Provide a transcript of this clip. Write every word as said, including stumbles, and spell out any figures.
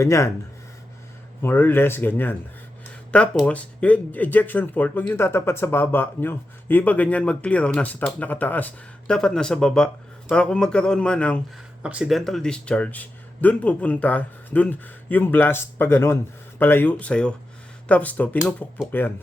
Ganyan. More or less, ganyan. Tapos, yung ejection port, wag yung tatapat sa baba nyo. Yung iba ganyan mag-clear, oh, nasa top, nakataas. Dapat nasa baba. Para kung magkaroon man ng accidental discharge, dun pupunta, dun yung blast pa ganon, palayo sa'yo. Tapos to, pinupukpok yan.